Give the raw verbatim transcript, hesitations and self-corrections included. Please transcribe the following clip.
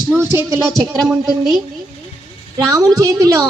విష్ణువు చేతిలో చక్రం ఉంటుంది, రాముని చేతిలో.